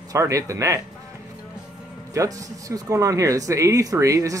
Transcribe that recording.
It's hard to hit the net. Let's see what's going on here. This is 83. This is